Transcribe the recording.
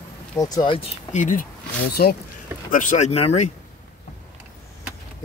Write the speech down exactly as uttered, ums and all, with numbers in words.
Both sides heated also. Left side memory.